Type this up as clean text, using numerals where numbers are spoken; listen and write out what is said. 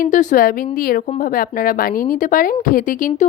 কিন্তু সয়াবিন দিয়ে এরকমভাবে আপনারা বানিয়ে নিতে পারেন, খেতে কিন্তু।